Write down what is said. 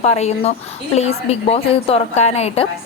പറയുന്നു, please big boss ഇത് തുറക്കാനായിട്ട്.